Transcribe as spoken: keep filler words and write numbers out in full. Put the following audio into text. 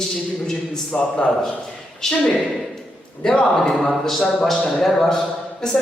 Çiçekli böcekli ıslahatlardır. Şimdi devam edelim arkadaşlar. Başka neler var? Mesela